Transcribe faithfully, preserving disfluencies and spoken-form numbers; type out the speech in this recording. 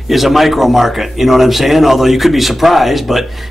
is a micro market. You know what I'm saying? Although you could be surprised, but.